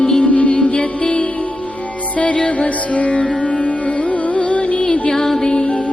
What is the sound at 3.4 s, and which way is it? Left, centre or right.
Music, left.